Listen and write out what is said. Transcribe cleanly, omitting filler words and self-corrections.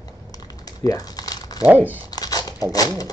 Yeah. Nice. I love it.